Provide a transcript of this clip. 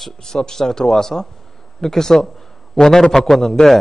스왑 시장에 들어와서 이렇게 해서 원화로 바꿨는데.